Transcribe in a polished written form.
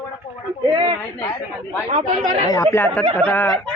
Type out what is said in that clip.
आणि आपल्या हातात आता.